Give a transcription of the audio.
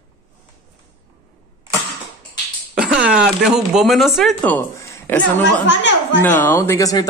Derrubou, mas não acertou. Essa não, mas valeu, valeu. Não, tem que acertar.